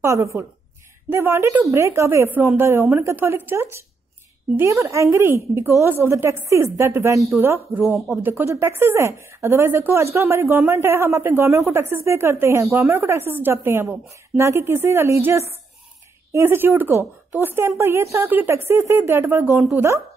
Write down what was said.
Powerful. They wanted to break away from the Roman Catholic Church. They were angry because of the taxes that went to the Rome. अब देखो जो taxes हैं, otherwise देखो आजकल हमारी government है, हम अपने गवर्नमेंट को टैक्सेस पे करते हैं, गवर्नमेंट को टैक्सेस जाते हैं वो, ना कि किसी रिलीजियस इंस्टीट्यूट को। तो उस टाइम पर यह था कि जो टैक्सेस थे that were gone to the